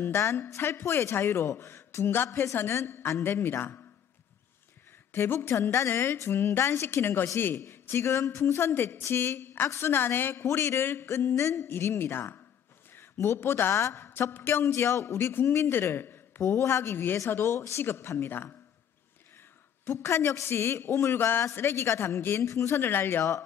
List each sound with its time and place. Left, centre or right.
0.0 s speech: left
5.1 s speech: left
16.5 s speech: left
19.9 s speech: left